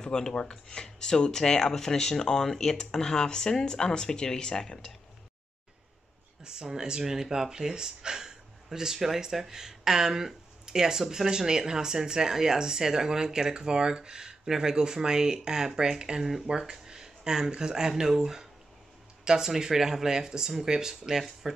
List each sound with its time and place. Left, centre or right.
0.0 s speech: centre
6.4 s speech: centre